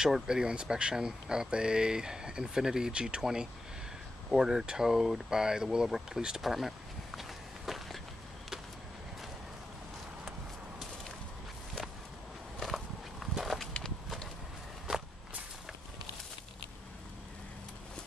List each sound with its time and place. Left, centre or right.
0.0 s speech: centre
6.4 s walk: centre
12.5 s walk: centre
14.9 s walk: centre